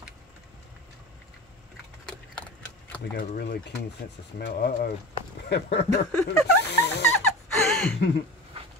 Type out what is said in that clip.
We got a really keen sense of smell. Uh-oh. Pepper.